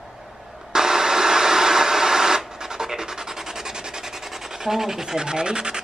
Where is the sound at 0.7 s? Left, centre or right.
Centre.